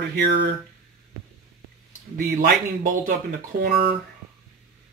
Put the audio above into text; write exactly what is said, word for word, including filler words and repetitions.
Here, the lightning bolt up in the corner.